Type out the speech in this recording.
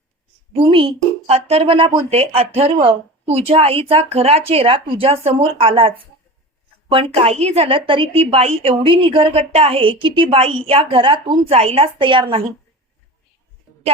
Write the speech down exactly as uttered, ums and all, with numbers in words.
भूमी अथर्वला बोलते, अथर्व, तुझ्या आईचा खरा चेहरा तुझ्या समोर आलाच, पण काही झालं तरी ती बाई एवढी निगरगट्ट आहे की ती बाई या घरातून जायलाच तयार नाही.